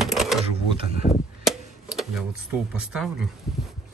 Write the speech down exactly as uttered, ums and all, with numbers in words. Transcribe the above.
Покажу, вот она. Я вот стол поставлю.